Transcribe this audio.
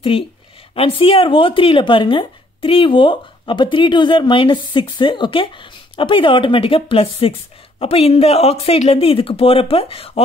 3. And CrO3ல பாருங்கள் 3O, அப்போ 3 2 are -6. Okay, அப்போ இது ஆட்டோமேட்டிக்காக +6. அப்போ இந்த ஆக்சைட்லேருந்து இதுக்கு போகிறப்ப.